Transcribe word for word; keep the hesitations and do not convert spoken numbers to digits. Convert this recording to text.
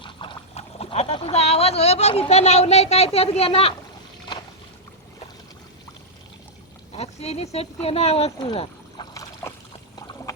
आता तुझा आवाज होय बघ, इथं लावलाय काय त्यात गेला. अक्षयने सेट केला आवाज तुझा.